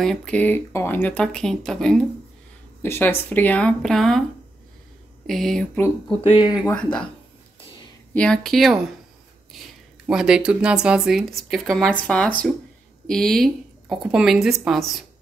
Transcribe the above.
Porque, ó, ainda tá quente, tá vendo? Deixar esfriar pra eu poder guardar. E aqui, ó, guardei tudo nas vasilhas, porque fica mais fácil e ocupa menos espaço.